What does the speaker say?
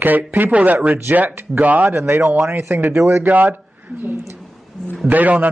Okay, people that reject God and they don't want anything to do with God, they don't.